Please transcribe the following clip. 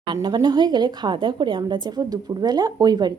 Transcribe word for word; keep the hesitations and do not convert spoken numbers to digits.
রান্নাবান্না হয়ে গেলে খাওয়া দাওয়া করে আমরা যাবো দুপুরবেলা ওই বাড়ি।